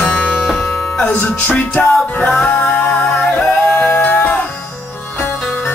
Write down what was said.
As a treetop flyer.